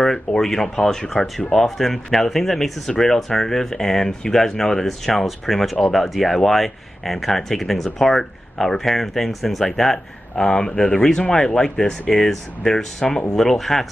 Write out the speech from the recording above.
Or you don't polish your car too often. Now, the thing that makes this a great alternative, and you guys know that this channel is pretty much all about DIY and kind of taking things apart, repairing things, things like that. The reason why I like this is there's some little hacks.